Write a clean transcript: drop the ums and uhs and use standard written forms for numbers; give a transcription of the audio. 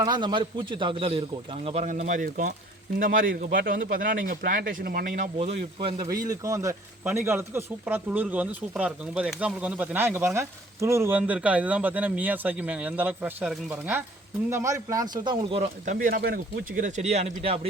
ஆனால் இந்த மாதிரி பூச்சி தாக்குதல் இருக்கும். ஓகே, அங்கே பாருங்கள், இந்த மாதிரி இருக்கும், இந்த மாதிரி இருக்கும். பட் வந்து பார்த்தீங்கன்னா நீங்கள் பிளான்டேஷன் பண்ணிங்கன்னா போதும். இப்போ இந்த வெயிலுக்கும் அந்த பனிக்காலத்துக்கும் சூப்பராக துளிருக்கு வந்து சூப்பராக இருக்கும். இப்போ எக்ஸாம்பிளுக்கு வந்து பார்த்தீங்கன்னா இங்கே பாருங்கள், துளிருக்கு வந்து இருக்கா. இதுதான் பார்த்தீங்கன்னா மியாசாக்கி மேங்கோ. எந்த அளவுக்கு ஃப்ரெஷ்ஷாக இருக்குன்னு பாருங்கள். இந்த மாதிரி பிளான்ஸ் தான் உங்களுக்கு வரும். தம்பி என்னப்பா எனக்கு பூச்சிக்கிற செடியை அனுப்பிட்டேன் அப்படி.